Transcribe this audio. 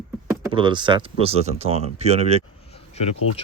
Buraları sert. Burası zaten tamamen piyano black. Şöyle kol.